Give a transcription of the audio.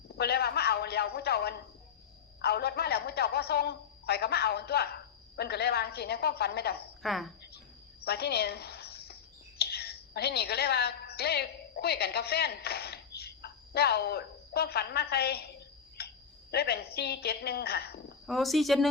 เพิ่นเลยว่ามาเอาแล้ว หมู่เจ้าเอารถมาแล้วหมู่เจ้าบ่ส่ง ข่อยก็มาเอาหั่นตั๊ว เพิ่นก็เลยว่าจั่งซี้ในความฝันแม่จ้ะ ค่ะ มาที่นี่ก็เลยว่า เลยคุยกันกับแฟน แล้วเอาความฝันมาใส่ เลยเป็น 471 ค่ะ โอ้ 471